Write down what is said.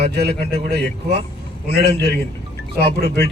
రాజ్యాల కంటే కూడా ఎక్కువ ఉండడం జరిగింది. సో అప్పుడు